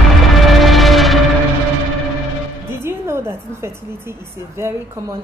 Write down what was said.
Did you know that infertility is a very common